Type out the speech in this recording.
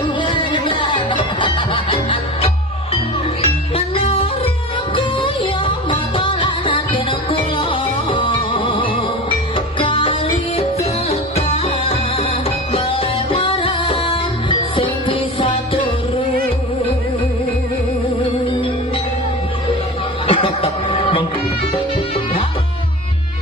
Sing bisa turu.